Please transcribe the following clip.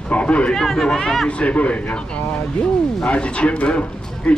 大尾的当作我送你细尾的尔。哎呦！来1000个。